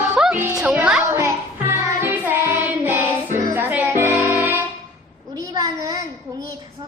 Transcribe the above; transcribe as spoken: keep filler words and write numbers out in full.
어? 정말? 하나, 둘, 셋, 넷, 숫자 셀 때. 우리 반은 공이 다섯.